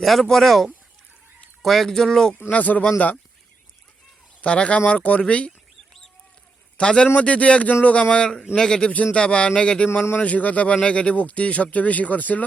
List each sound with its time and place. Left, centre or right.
0.0 s speech: centre
2.5 s speech: left
4.4 s speech: left
6.7 s a man's voice: left
8.1 s speech: centre
9.9 s speech: left
10.2 s speech: left